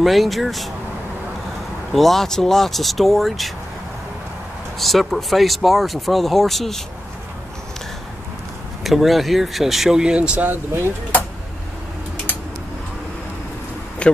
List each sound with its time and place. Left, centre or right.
0.0 s speech: centre
1.9 s speech: centre
4.7 s speech: centre
8.8 s speech: centre
14.0 s a sound: centre